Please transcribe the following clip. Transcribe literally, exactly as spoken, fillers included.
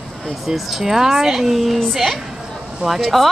This is Charlie. Sit. Sit. Watch. Oh!